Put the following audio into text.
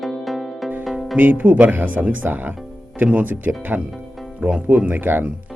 มีผู้บริหารสถานศึกษาจำนวน 17 ท่าน รองผู้อำนวยการ